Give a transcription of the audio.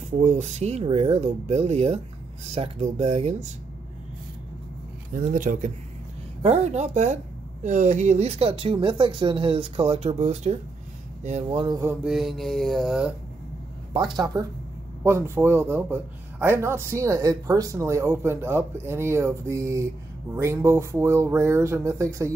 Foil scene rare, Lobelia, Sackville Baggins, and then the token. Alright, not bad. He at least got two mythics in his collector booster, and one of them being a box topper. Wasn't foil though, but I have not seen it personally opened up any of the rainbow foil rares or mythics.